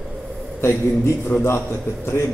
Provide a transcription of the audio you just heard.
Te-ai gândit vreodată că trebuie